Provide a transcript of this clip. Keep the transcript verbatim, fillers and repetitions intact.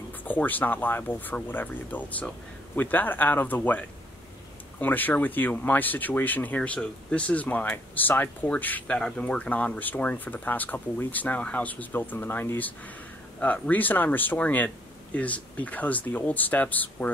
Of course not liable for whatever you build. So with that out of the way, I want to share with you my situation here. So this is my side porch that I've been working on restoring for the past couple weeks now. House was built in the nineties. Uh, reason I'm restoring it is because the old steps were